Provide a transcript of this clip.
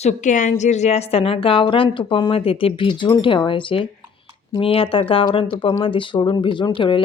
सुके अंजीर जे असताना गावरान तुपामध्ये ते भिजवून ठेवायचे. मी आता गावरान तुपामध्ये सोडून भिजवून ठेवलेले.